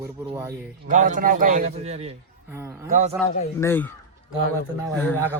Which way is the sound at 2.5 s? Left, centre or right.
Centre.